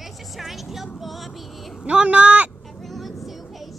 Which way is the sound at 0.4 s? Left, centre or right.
Centre.